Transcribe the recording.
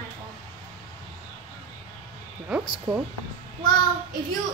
That looks cool. Well, if you